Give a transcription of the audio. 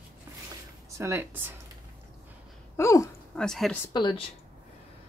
So let's, oh, I had a spillage.